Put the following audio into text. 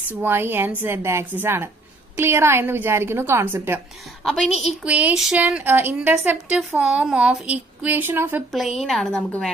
Y and Z axis ആണ്. Clear ആയെന്ന് വിചാരിക്കുന്നു കോൺസെപ്റ്റ്. അപ്പൊ ഇനി equation, intercept form of equation of a plane ആണ് നമുക്ക്.